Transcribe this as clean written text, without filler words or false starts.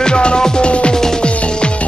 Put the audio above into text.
Animal.